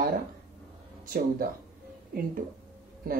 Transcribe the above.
12 14 into 9।